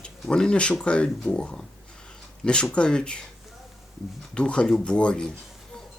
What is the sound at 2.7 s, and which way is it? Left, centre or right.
Speech, centre.